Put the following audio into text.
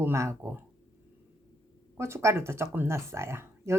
고추가루도 조금 넣었어요.